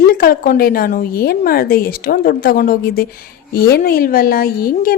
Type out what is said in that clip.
ಎಲ್ಲಿ ಕಳ್ಕೊಂಡೆ ನಾನು, ಏನು ಮಾಡಿದೆ, ಎಷ್ಟೊಂದು ದುಡ್ಡು ತಗೊಂಡೋಗಿದ್ದೆ, ಏನು ಇಲ್ವಲ್ಲ, ಹೆಂಗೆ?